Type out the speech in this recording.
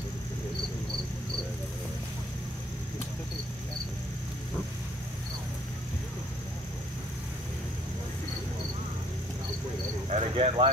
And again, line.